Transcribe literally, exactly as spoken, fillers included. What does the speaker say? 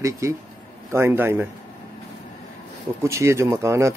की कायम दायम है। और कुछ ये जो मकानात।